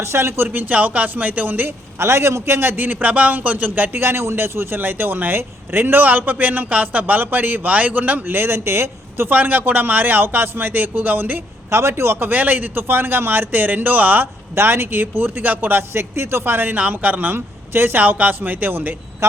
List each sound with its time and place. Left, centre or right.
0.0 s a man's voice: right
2.0 s a man's voice: right
3.9 s a man's voice: right
8.3 s speech: right
9.3 s a man's voice: right
11.7 s speech: right
12.3 s a man's voice: right
14.5 s a man's voice: right
16.9 s a man's voice: right
17.3 s a man's voice: right